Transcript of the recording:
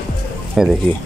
ये देखिए।